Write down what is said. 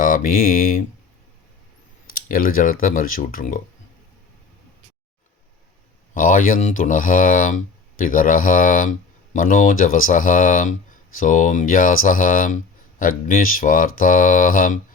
எள்ளு ஜலத்தை மறிச்சு விட்ருங்கோ. ஆயந்துனஹ பிதரஹ மனோஜவசஹ சோம்யாசஹ அக்னிஸ்வார்த்தாஹ.